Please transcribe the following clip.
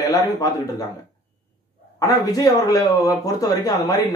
எல்லாருமே பார்த்துக்கிட்டு இருக்காங்க. ஆனா விஜய் அவர்களை பொறுத்த வரைக்கும் அந்த மாதிரி.